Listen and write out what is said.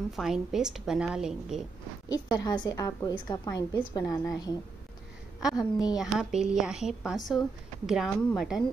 Fine paste बना लेंगे। इस तरह से आपको इसका फाइन पेस्ट बनाना है। अब हमने यहाँ पे लिया है 500 ग्राम मटन।